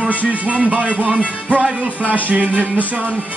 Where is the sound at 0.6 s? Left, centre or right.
Right.